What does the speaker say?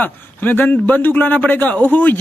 हमें बंदूक लाना पड़ेगा। ओहो।